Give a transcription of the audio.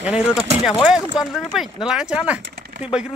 ថ្ងៃនេះរើតែ2នាក់មកអេកុំទាន់លឿនពេកនៅឡានច្រើនណាស់ពី3គ្រឿង។